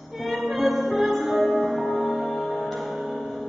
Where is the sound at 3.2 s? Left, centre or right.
Left.